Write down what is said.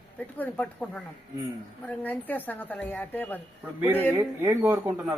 పెట్టుకొని పట్టుకుంటున్నాం. మరి ఇంక అంతే సంగతులు అయ్యా, అటే బంద్. ఇప్పుడు మీరు ఏం కోరుకుంటున్నారు?